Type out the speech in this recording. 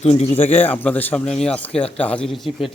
নতুন টিভি থেকে আপনাদের সামনে আমি আজকে একটা হাজির হয়েছি। পেট।